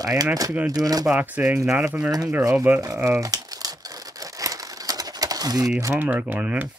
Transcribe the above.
I am actually going to do an unboxing, not of American Girl, but of the Hallmark ornament.